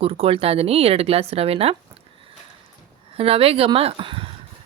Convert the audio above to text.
ಹುರ್ಕೊಳ್ತಾ ಇದ್ದೀನಿ 2 ಗ್ಲಾಸ್ ರವೆನ. ರವೆ ಘಮ.